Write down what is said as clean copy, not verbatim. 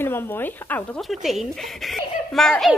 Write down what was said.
Helemaal mooi. Auw, dat was meteen. Maar.